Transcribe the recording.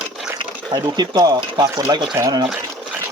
ใครดูคลิปก็ฝากกดไลค์กดแชร์หน่อยนะครับ